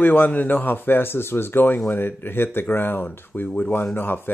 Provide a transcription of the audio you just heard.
We wanted to know how fast this was going when it hit the ground. We would want to know how fast.